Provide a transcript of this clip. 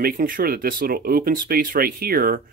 Making sure that this little open space right here